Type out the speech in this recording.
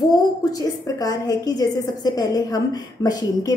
वो कुछ इस प्रकार है कि जैसे सबसे पहले हम मशीन के